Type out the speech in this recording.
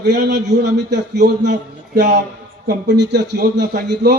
सगळ्यांना घेऊन आम्ही त्या सीओजना, त्या कंपनीच्या सीओजना सांगितलं.